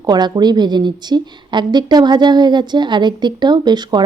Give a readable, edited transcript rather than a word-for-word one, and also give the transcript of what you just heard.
কড়া করেই ভেজে নিচ্ছি। একদিকটা ভাজা হয়ে গেছে, আরেক দিকটাও বেশ কড়া।